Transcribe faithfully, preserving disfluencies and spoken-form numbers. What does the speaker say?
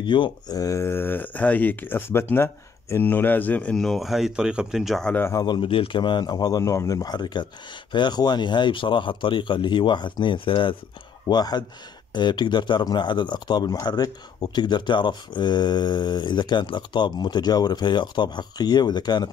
الفيديو. آه هاي هيك اثبتنا انه لازم انه هاي الطريقة بتنجح على هذا الموديل كمان أو هذا النوع من المحركات. فيا اخواني هاي بصراحة الطريقة اللي هي واحد اثنين ثلاث واحد، آه، بتقدر تعرف منها عدد اقطاب المحرك، وبتقدر تعرف آه، إذا كانت الاقطاب متجاوره فهي اقطاب حقيقية، وإذا كانت.